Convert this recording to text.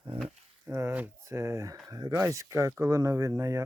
Це райська колоновидна.